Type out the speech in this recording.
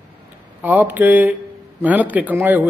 आपके मेहनत के कमाए हुए।